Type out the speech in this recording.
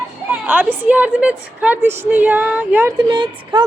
Abisi yardım et kardeşine ya. Yardım et. Kaldır.